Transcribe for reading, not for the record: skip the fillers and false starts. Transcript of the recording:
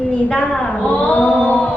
입니다.